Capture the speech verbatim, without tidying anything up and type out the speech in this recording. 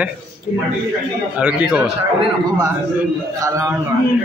আৰু কি ক'ব? নক'বা, সাধাৰণ ল'ৰা।